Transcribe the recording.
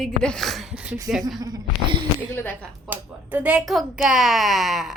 দেখা, দেখা, এগুলো দেখা পর পর। তো দেখো গা।